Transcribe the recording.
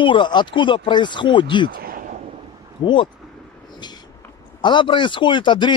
Откуда происходит? Вот. Она происходит от